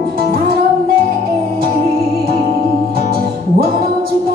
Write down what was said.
Out of me. Why don't you